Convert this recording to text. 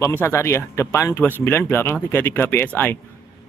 Pemirsa cari ya, depan 29, belakang 33 PSI.